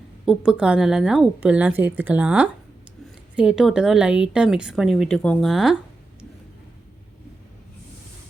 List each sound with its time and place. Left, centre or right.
0.3 s a woman's voice: centre